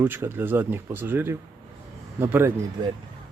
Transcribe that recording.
Ручка для задніх пасажирів на передній двері.